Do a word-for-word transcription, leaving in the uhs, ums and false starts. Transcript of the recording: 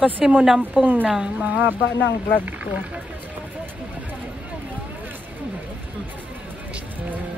Kasi munampong na, mahaba na ang vlog ko.